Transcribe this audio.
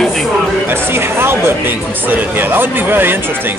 I see Halberd being considered here. That would be very interesting.